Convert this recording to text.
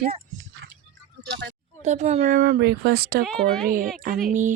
তারপর আমরা আমার ব্রেকফাস্টটা করে আমি।